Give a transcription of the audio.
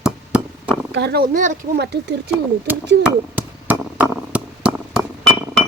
കാരണം ഒന്ന് ഇറക്കുമ്പോൾ മറ്റേ തെറിച്ച് വീണു, തെറിച്ച് വീണു.